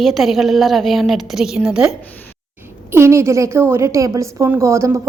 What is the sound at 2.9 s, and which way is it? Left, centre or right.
A woman's voice, right.